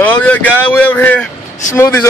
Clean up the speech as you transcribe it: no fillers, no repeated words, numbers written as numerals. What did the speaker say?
Oh yeah, guy, we over here. Smoothies.